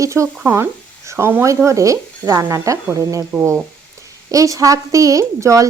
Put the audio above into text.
কিছুক্ষণ সময় ধরে রান্নাটা করে নেব। এই শাক দিয়ে জল।